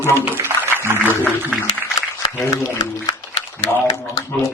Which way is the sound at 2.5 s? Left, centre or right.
Left.